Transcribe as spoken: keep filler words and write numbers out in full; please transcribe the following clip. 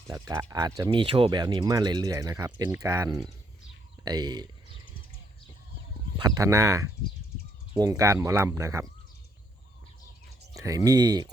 แล้วก็อาจจะมีโชว์แบบนี้มาเรื่อยๆนะครับ เป็นการ ไอ พัฒนา วงการหมอลำนะครับ ให้มี